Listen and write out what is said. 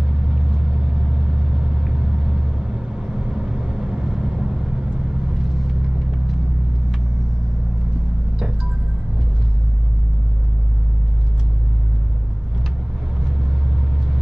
(no speech)